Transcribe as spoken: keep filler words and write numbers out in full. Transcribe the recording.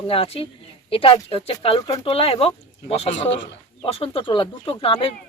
সঙ্গে আছি। এটা হচ্ছে কালুটনটোলা এবং বসন্ত বসন্তটোলা, দুটো গ্রামের।